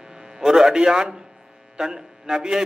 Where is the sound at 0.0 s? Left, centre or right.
Right.